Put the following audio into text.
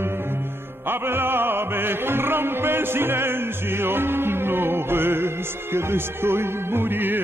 Háblame, rompe el silencio, no ves que me estoy muriendo.